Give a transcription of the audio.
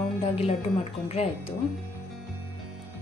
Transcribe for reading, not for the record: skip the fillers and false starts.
ರೌಂಡಾಗಿ ಲಡ್ಡು ಮಾಡಿಕೊಂಡ್ರೆ ಆಯಿತು.